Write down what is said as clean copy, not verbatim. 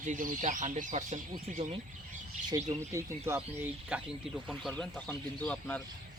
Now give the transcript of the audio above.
যে জমিটা 100% উঁচু জমি, সেই জমিতেই কিন্তু আপনি এই কাটিংটি রোপণ করবেন। তখন কিন্তু আপনার